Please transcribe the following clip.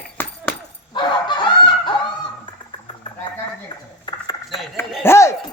டேய்.